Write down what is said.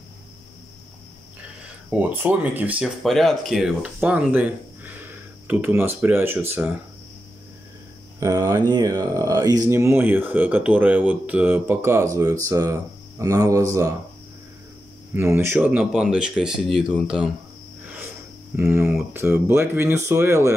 Вот, сомики все в порядке, вот панды тут у нас прячутся. Они из немногих, которые вот показываются на глаза. Ну, еще одна пандочка сидит вон там. Вот. Black Venezuela.